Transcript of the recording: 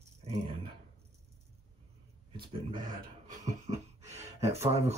And it's been bad. At 5